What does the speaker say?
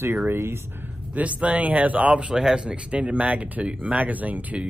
Series. This thing obviously has an extended magazine tube.